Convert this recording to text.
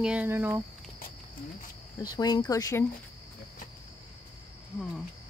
In and all. The swing cushion. Yeah.